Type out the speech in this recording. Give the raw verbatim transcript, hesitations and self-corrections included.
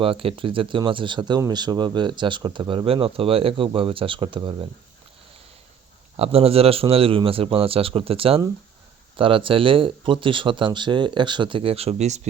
বা ক্যাটফিশ জাতীয় মাছের সাথেও মিশ্রভাবে চাষ করতে পারবেন অথবা এককভাবে চাষ করতে পারবেন। আপনারা যারা সোনালী রুই মাছের পোনা চাষ করতে চান, তারা চাইলে প্রতি শতাংশে একশো থেকে একশো বিশ।